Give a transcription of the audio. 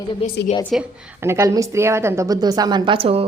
જો બેસી ગયા છે અને કાલ મિસ્ત્રી આવ્યા હતા ને તો બધો સામાન પાછો.